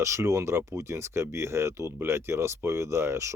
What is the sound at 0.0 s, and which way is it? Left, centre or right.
Speech, right.